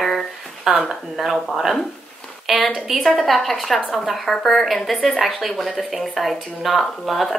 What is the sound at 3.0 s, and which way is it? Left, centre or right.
Speech, centre.